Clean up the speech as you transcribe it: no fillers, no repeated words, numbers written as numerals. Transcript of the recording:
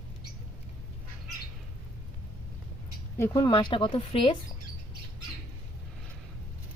দেখুন মাছটা কত ফ্রেশ।